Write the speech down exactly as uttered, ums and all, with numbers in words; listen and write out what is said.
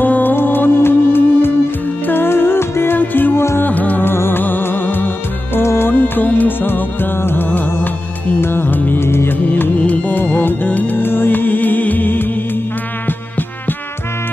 នទៅផ្ទាំងជីវ៉ា អូនកុំសោកាណាមៀងបងអើយ។